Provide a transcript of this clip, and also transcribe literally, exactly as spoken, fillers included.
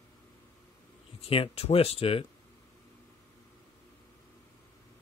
You can't twist it.